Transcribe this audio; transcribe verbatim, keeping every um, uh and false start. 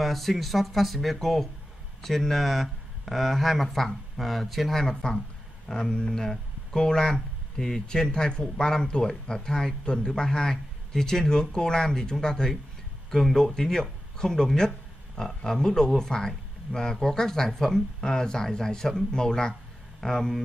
Sinh sót phát echo trên uh, uh, hai mặt phẳng, uh, trên hai mặt phẳng um, coronal thì trên thai phụ ba mươi lăm tuổi ở thai tuần thứ ba mươi hai, thì trên hướng coronal thì chúng ta thấy cường độ tín hiệu không đồng nhất ở, ở mức độ vừa phải và có các giải phẫm, à, giải giải sẫm màu lạc. Um,